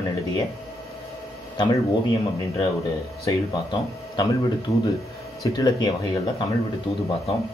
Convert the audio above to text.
எழுதிய தமிழ் ஓவியம் அப்படின்ற ஒரு செயல் பார்த்தோம். தமிழ் விடு தூது சிற்றிலக்கிய வகைகளில் தமிழ் விடு தூது பார்த்தோம்.